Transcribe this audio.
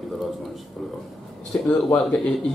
The lads managed to pull it off. It's taken a little while to get your